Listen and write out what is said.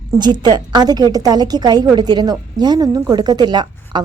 ജിത്ത് അത് കേട്ട് തലയ്ക്ക് കൈ കൊടുത്തിരുന്നു. ഞാനൊന്നും കൊടുക്കത്തില്ല.